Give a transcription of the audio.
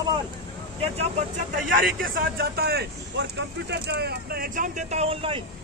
सवाल कि जब बच्चा तैयारी के साथ जाता है और कंप्यूटर अपना एग्जाम देता है ऑनलाइन।